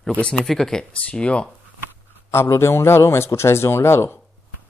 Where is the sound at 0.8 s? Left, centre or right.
Left.